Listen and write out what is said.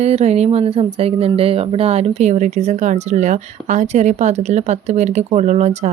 റെനിയും വന്ന് സംസാരിക്കുന്നുണ്ട്. അവിടെ ആരും ഫേവറേറ്റിസം കാണിച്ചിട്ടില്ല, ആ ചെറിയ പാത്രത്തിൽ 10 പേർക്ക് കൊള്ളുള്ളൂ.